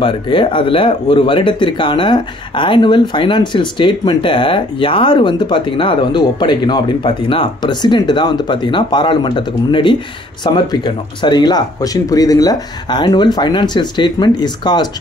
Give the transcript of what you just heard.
இருக்குது. அதில் ஒரு வருடத்திற்கான ஆனுவல் ஃபைனான்சியல் ஸ்டேட்மெண்ட்டை யார் வந்து பார்த்தீங்கன்னா அதை வந்து ஒப்படைக்கணும் அப்படின்னு பார்த்தீங்கன்னா பிரசிடென்ட் தான் வந்து பார்த்தீங்கன்னா பாராளுமன்றத்துக்கு முன்னாடி சமர்ப்பிக்கணும். சரிங்களா? கொஷின் புரியுதுங்களா? Annual financial statement is caused.